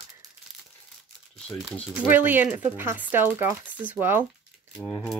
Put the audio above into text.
Just so you can see the Brilliant for pastel goths as well.